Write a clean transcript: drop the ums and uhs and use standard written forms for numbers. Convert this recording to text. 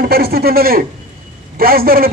పరిస్థితి ఉన్నది. గ్యాస్ ధరలు.